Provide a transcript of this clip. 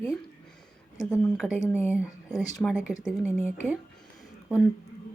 ಅದನ್ನೊಂದು ಕಡೆಗೆ ರೆಸ್ಟ್ ಮಾಡೋಕೆ ಇಡ್ತೀವಿ ನೆನೆಯೋಕ್ಕೆ. ಒಂದು.